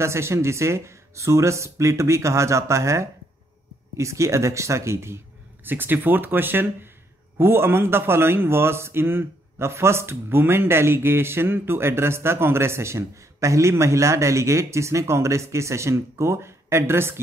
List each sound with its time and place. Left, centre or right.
0.0 s a man's voice: right